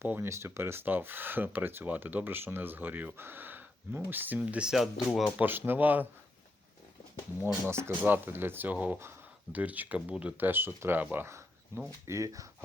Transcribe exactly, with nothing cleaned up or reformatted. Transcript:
Повністю перестав працювати. Добре, що не згорів. Ну, сімдесят друга поршнева, можна сказати, для цього дирчика буде те, що треба. Ну і